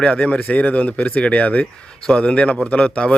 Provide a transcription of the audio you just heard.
அதே மாதிரி செய்கிறது வந்து பெருசு கிடையாது. ஸோ அது வந்து என்னை பொறுத்தளவு தவறு.